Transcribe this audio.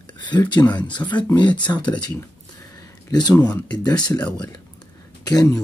39، صفحة 139. Lesson 1، الدرس الأول. Can you.